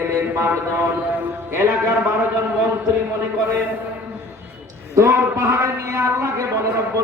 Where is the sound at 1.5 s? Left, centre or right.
Right.